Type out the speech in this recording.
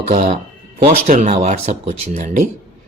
ఒక పోస్టర్ నా వాట్సాప్కి వచ్చిందండి.